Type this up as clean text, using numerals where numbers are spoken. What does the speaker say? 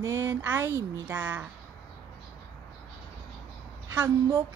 아이입니다. 항목.